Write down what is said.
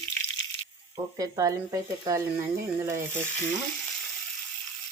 Okay, తాలింపు అయితే కాలిందండి, ఇందులో వేసేసుకుందాం.